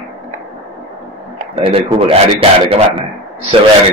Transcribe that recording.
Đây là khu vực Arica đây các bạn này. Serena.